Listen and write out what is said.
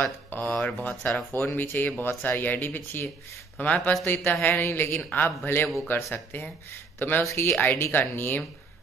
और बहुत सारा फ़ोन भी चाहिए, बहुत सारी आईडी भी चाहिए। तो हमारे पास तो इतना है नहीं, लेकिन आप भले वो कर सकते हैं। तो मैं उसकी आईडी का नेम।